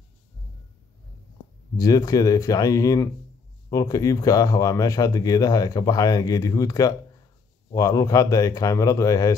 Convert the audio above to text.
Jidadkeeda ay fiican yihiin. Dhulka iibka ah waa meesha hadda geedaha ay ka baxayaan, geed yahuudka. Waa dhulka hadda ay kaamiradu ay hayso.